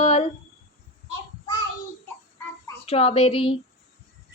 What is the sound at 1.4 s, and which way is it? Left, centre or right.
Child singing, centre.